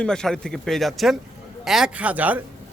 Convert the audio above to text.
শাড়ি থেকে পেয়ে যাচ্ছেন 1000।